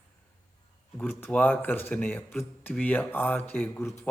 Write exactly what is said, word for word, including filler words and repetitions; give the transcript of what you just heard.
ಗುರುತ್ವಾಕರ್ಷಣೆಯ, ಪೃಥ್ವಿಯ ಆಚೆ ಗುರುತ್ವ.